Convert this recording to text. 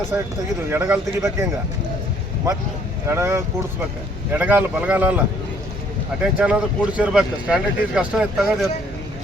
Side ತೆಗಿದು, ಎಡಗಾಲ್ ತೆಗಿಬೇಕು ಹೆಂಗ, ಮತ್ತೆ ಎಡ ಕೂಡಿಸ್ಬೇಕು. ಎಡಗಾಲ, ಬಲಗಾಲ ಅಲ್ಲ. ಅಟೆನ್ಷನ್ ಅಂದ್ರೆ ಕೂಡಿಸಿರ್ಬೇಕು. ಸ್ಟ್ಯಾಂಡರ್ಡ್ ಅಷ್ಟೇ ತೆಗೆದು.